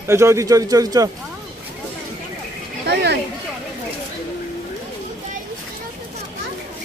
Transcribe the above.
এই চ চ চ চ।